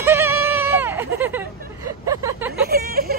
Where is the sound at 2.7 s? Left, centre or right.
Right.